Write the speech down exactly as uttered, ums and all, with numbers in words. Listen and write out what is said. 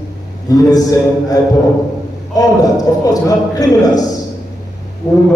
E S N, I P O B, all that. Of course, you have criminals who